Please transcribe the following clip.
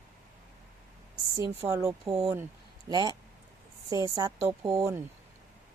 ซิมฟอโรโพล และ เซซาโตโพล